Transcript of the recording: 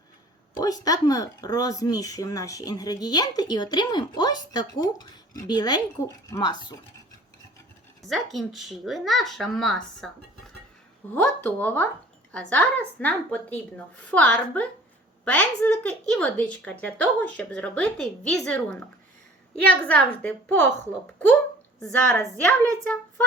Ось так ми розмішуємо наші інгредієнти і отримуємо ось таку біленьку масу. Закінчили, наша маса готова. А зараз нам потрібно фарби, пензлики і водичка для того, щоб зробити візерунок. Як завжди, по хлопку зараз з'являться.